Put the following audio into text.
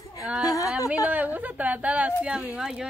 A mí no me gusta tratar así a mi mamá. Yo